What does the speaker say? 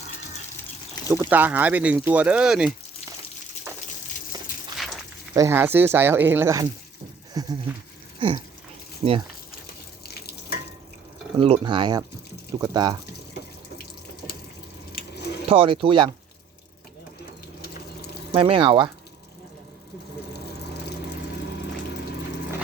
ตุ๊กตาหายไปหนึ่งตัวเด้อนี่ ไปหาซื้อใส่เอาเองแล้วกัน เนี่ย มันหลุดหายครับ ตุ๊กตา ท่อนี่ทูยัง ไม่เหงาวะ